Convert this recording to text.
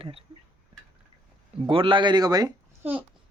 गोड लागायली का बाई?